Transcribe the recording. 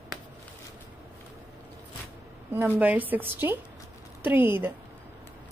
Number 63 இது.